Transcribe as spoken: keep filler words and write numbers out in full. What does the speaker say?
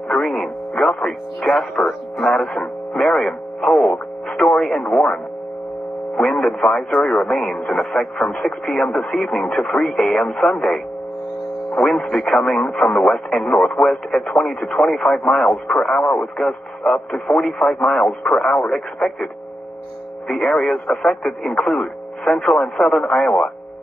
Greene, Guthrie, Jasper, Madison, Marion, Polk, Story, and Warren. Wind advisory remains in effect from six p m this evening to three a m Sunday. Winds becoming from the west and northwest at twenty to twenty-five miles per hour with gusts up to forty-five miles per hour expected. The areas affected include central and southern Iowa.